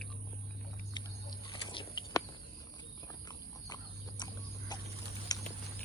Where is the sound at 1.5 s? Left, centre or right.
Centre.